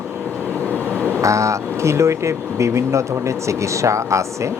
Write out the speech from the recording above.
কিলয়েডে বিভিন্ন ধরনের চিকিৎসা আছে।